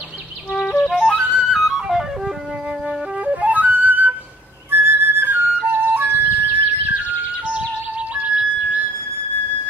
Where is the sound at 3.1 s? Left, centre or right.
Right.